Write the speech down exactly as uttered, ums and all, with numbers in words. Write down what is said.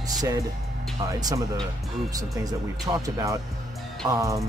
Said uh, in some of the groups and things that we've talked about, um,